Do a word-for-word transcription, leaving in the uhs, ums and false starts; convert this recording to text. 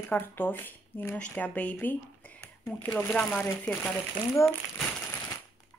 Cartofi din ăștia baby, un kilogram are fiecare pungă.